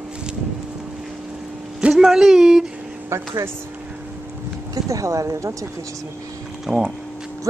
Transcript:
This is my lead. But Chris, get the hell out of there. Don't take pictures of me. I won't.